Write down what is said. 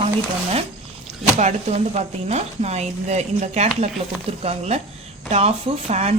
வாங்கிட்டு வந்தேன். இப்போ அடுத்து வந்து பார்த்தீங்கன்னா நான் இந்த கேட்லாக்ல கொடுத்துருக்காங்கல்ல டாஃபு ஃபேன்.